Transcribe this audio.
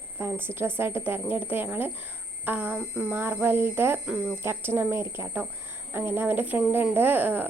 Fancy ഡ്രസ്സായിട്ട് തിരഞ്ഞെടുത്ത് ഞങ്ങൾ മാർവലിന്റെ captain America കേട്ടോ. അങ്ങനെ അവന്റെ ഫ്രണ്ട് ഉണ്ട്.